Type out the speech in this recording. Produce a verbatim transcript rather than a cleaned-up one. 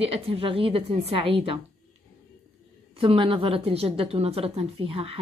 رغيدة سعيدة. ثم نظرت الجدة نظرة فيها.